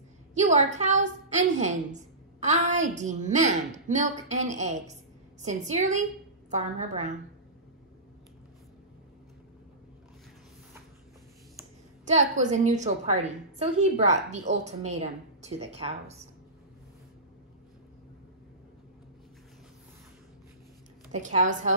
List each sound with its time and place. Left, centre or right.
0.3 s a woman's voice: right
12.0 s a woman's voice: right
21.1 s a woman's voice: right